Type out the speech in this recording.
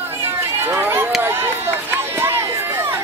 You're all right, you're all right.